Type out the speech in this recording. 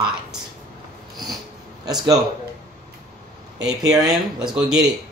Let's go. Hey, PRM, let's go get it.